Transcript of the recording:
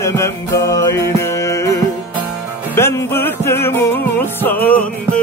Gayrı. Ben bıktım usandım.